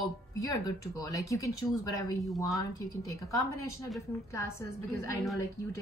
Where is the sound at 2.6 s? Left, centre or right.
Centre.